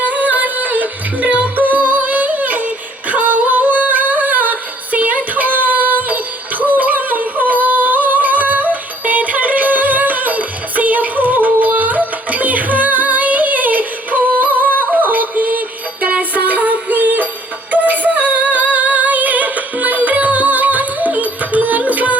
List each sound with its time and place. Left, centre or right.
0.0 s music: right
3.1 s singing: right
6.6 s music: right
17.7 s female singing: right